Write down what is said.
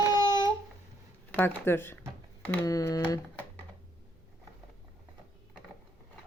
Bak dur.